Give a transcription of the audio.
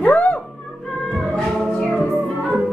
Woo!